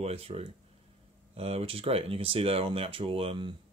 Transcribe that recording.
Way through, which is great. And you can see there on the actual